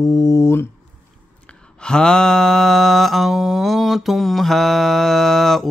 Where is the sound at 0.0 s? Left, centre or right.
Left.